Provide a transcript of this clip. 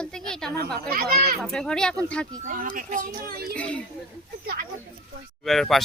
বলতে কি, এটা আমার বাপের ঘর, বাপের ঘরেই এখন থাকি। পরিবারের পাশে।